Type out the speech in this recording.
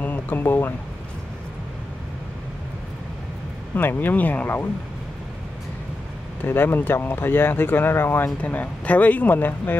Một combo này. Cái này cũng giống như hàng lỗi. Thì để mình trồng một thời gian thử coi nó ra hoa như thế nào. Theo ý của mình nè, đây.